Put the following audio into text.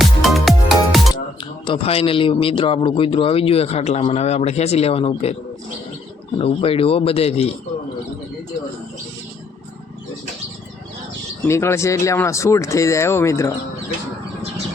તો ફાઇનલી મિત્રો, આપણું કૂતરું આવી ગયું છે ખાટલામાં અને હવે આપણે ખેંચી લેવાનું ઉપર અને ઉપાડ્યું હો બધેથી. નીકળશે એટલે હમણાં શૂટ થઈ જાય હો મિત્રો.